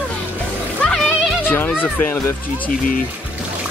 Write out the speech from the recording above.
Johnny's a fan of FGTeeV.